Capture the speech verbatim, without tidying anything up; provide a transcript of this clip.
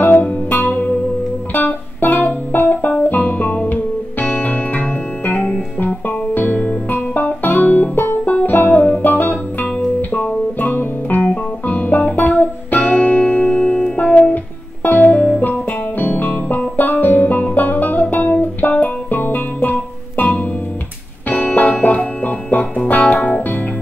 (no speech)